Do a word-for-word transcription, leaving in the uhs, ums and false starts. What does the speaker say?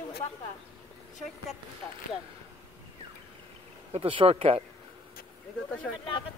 Yung baka. Shortcut dito. Dyan. Ito shortcut. Ito to shortcut.